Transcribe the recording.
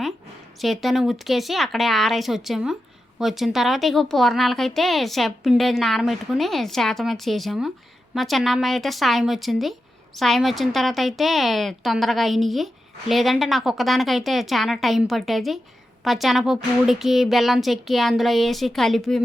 చేత్తోనే ఉతికేసి అక్కడే ఆరేసి వచ్చాము. వచ్చిన తర్వాత ఇక పూర్ణాలకైతే పిండి అది నానబెట్టుకుని శాతం అయితే చేసాము. మా చిన్న అమ్మాయి అయితే సాయం వచ్చింది. సాయం వచ్చిన తర్వాత అయితే తొందరగా అయినాయి. లేదంటే నాకు ఒక్కదానికైతే చాలా టైం పట్టేది. పచ్చెనపప్పు ఉడికి బెల్లం చెక్కి అందులో వేసి కలిపి.